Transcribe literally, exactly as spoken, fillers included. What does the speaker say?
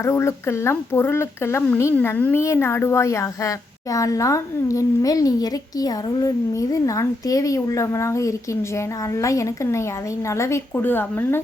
அருளுக்கெல்லாம் பொருளுக்கெல்லாம் நீ நன்மையே நாடுவாயாக. யா அல்லாஹ், என் மேல் நீ இறக்கிய அருளின் மீது நான் தேவை உள்ளவனாக இருக்கின்றேன். அல்லாஹ், எனக்கு நீ அதை நலவை கொடு அப்படின்னு.